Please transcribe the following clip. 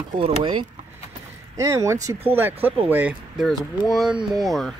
Pull it away. And once you pull that clip away, there is one more.